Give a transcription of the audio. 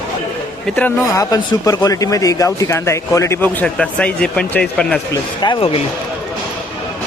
मित्रांनो, हा पण सुपर क्वालिटीमध्ये गावठी कांदा आहे. क्वालिटी बघू शकता, साईज आहे 45-50 प्लस. काय भाव गेली?